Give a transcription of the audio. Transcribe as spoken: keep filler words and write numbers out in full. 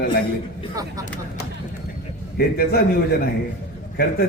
लागले. हे त्याचं नियोजन आहे खरं तर.